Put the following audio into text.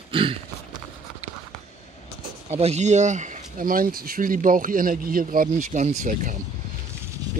Aber hier, er meint, ich will die Bauchenergie hier gerade nicht ganz weg haben.